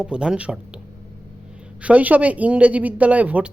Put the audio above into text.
প্রধান শর্ত। শৈশবে ইংরেজি বিদ্যালয়ে ভর্তি।